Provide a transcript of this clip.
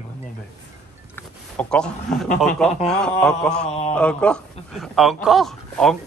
Encore, encore, encore, encore, encore, encore.